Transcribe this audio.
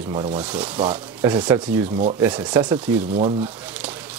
More than one soapbox. It's excessive to use more. It's excessive to use one.